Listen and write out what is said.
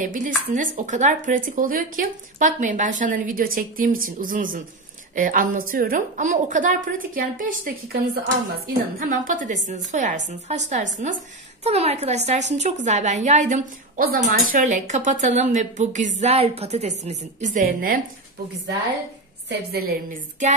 Bilirsiniz, o kadar pratik oluyor ki, bakmayın ben şu an hani video çektiğim için uzun uzun anlatıyorum ama o kadar pratik yani 5 dakikanızı almaz, inanın. Hemen patatesinizi soyarsınız, haşlarsınız. Tamam arkadaşlar, şimdi çok güzel ben yaydım. O zaman şöyle kapatalım ve bu güzel patatesimizin üzerine bu güzel sebzelerimiz geldi.